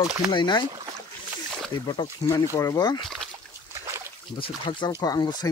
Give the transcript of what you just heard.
Himlainai. Tei botok himani pore bo bwswk hakchal kho ang bo sai.